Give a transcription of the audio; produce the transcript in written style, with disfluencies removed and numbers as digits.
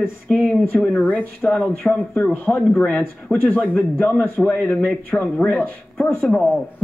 Scheme to enrich Donald Trump through HUD grants, which is like the dumbest way to make Trump rich. Look, first of all,